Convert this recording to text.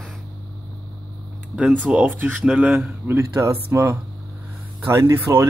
Denn so auf die Schnelle will ich da erstmal keinen die Freude.